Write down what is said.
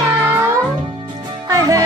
I heard.